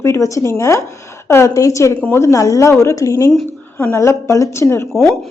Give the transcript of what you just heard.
Liquid வச்சு நீங்கள் தேய்ச்சி எடுக்கும்போது நல்லா ஒரு க்ளீனிங் நல்லா பளிச்சுன்னு இருக்கும்.